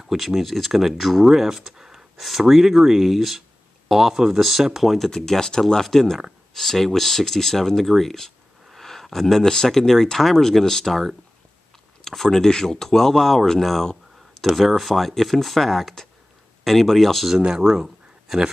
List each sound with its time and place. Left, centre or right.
0.1 s speech: centre
4.9 s speech: centre
17.5 s speech: centre